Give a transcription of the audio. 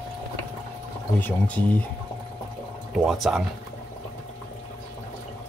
非常之大丛。